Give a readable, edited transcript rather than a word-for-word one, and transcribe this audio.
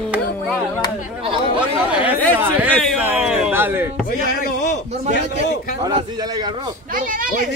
Esa, dale. Oye, no. Normalmente. Ahora sí, ya le agarró. Dale, dale.